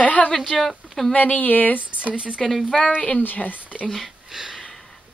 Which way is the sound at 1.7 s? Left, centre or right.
Right.